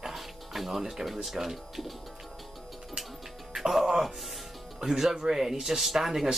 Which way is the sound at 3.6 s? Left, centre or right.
Centre.